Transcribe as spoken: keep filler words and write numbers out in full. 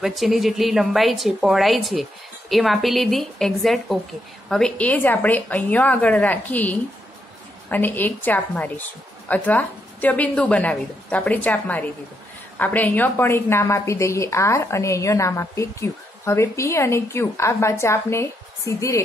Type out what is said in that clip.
વચ્ચેની જેટલી લંબાઈ છે, પહોળાઈ છે, એ માપી લીધી એક્ઝેક્ટ. ઓકે, હવે એ જ આપણે અહીંયા આગળ રાખી અને એક ચાપ મારીશું અથવા ત્યાં બિંદુ બનાવી દો. તો આપણે ચાપ મારી દીધો. આપણે અહીંયા પણ એક નામ આપી દઈએ આર અને અહીંયા નામ આપીએ ક્યુ. હવે પી અને ક્યુ આ ચાપને સીધી.